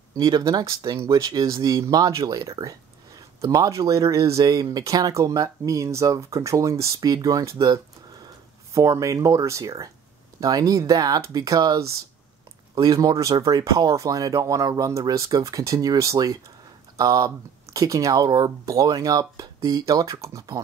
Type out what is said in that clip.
Need of the next thing, which is the modulator. The modulator is a mechanical means of controlling the speed going to the four main motors here. Now I need that because these motors are very powerful and I don't want to run the risk of continuously kicking out or blowing up the electrical components.